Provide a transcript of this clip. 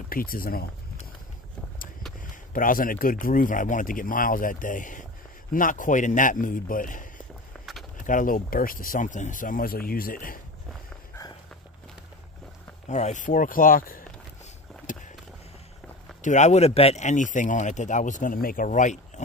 Pizzas and all. But I was in a good groove and I wanted to get miles that day. I'm not quite in that mood, but I got a little burst of something, so I might as well use it. All right, 4 o'clock. Dude, I would have bet anything on it that I was going to make a right.